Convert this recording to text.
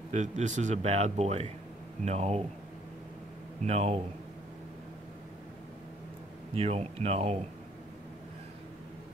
This is a bad boy. No. No. You don't know.